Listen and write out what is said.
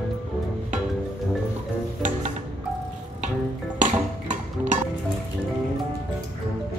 (no speech)